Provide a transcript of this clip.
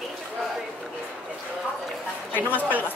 Ahí nomás para el gasto.